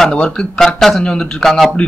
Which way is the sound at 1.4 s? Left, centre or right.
Centre.